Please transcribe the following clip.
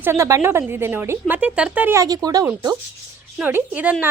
ಚಂದ ಬಣ್ಣ ಬಂದಿದೆ ನೋಡಿ, ಮತ್ತು ತರ್ತರಿಯಾಗಿ ಕೂಡ ಉಂಟು ನೋಡಿ. ಇದನ್ನು.